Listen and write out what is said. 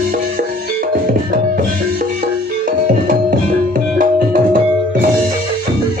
(no speech)